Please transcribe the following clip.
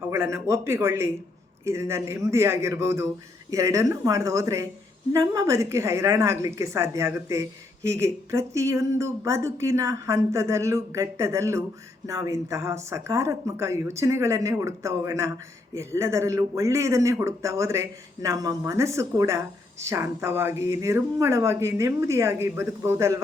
ಅವುಗಳನ್ನು ಒಪ್ಪಿಕೊಳ್ಳಿ. ಇದರಿಂದ ನೆಮ್ಮದಿಯಾಗಿರ್ಬೋದು. ಎರಡನ್ನೂ ಮಾಡದೆ ಹೋದರೆ ನಮ್ಮ ಬದುಕಿಗೆ ಹೈರಾಣ ಆಗಲಿಕ್ಕೆ ಸಾಧ್ಯ ಆಗುತ್ತೆ. ಹೀಗೆ ಪ್ರತಿಯೊಂದು ಬದುಕಿನ ಹಂತದಲ್ಲೂ ಘಟ್ಟದಲ್ಲೂ ನಾವಿಂತಹ ಸಕಾರಾತ್ಮಕ ಯೋಚನೆಗಳನ್ನೇ ಹುಡುಕ್ತಾ ಹೋಗೋಣ. ಎಲ್ಲದರಲ್ಲೂ ಒಳ್ಳೆಯದನ್ನೇ ಹುಡುಕ್ತಾ ಹೋದರೆ ನಮ್ಮ ಮನಸ್ಸು ಕೂಡ ಶಾಂತವಾಗಿ, ನಿರ್ಮಳವಾಗಿ, ನೆಮ್ಮದಿಯಾಗಿ ಬದುಕಬಹುದಲ್ವ?